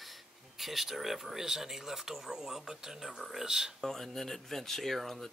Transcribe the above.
In case there ever is any leftover oil, but there never is. And then it vents air on the